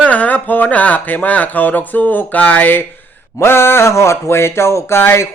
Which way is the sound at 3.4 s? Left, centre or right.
Left.